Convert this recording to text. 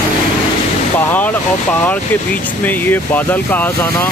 पहाड़ और पहाड़ के बीच में ये बादल का आ जाना।